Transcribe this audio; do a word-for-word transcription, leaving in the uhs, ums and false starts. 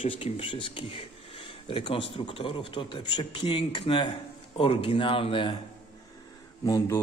Wszystkim wszystkich rekonstruktorów to te przepiękne, oryginalne mundury.